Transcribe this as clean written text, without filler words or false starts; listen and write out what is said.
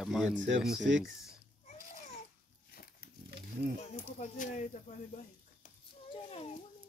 876.